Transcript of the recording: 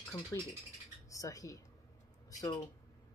Completed. Sahih. So.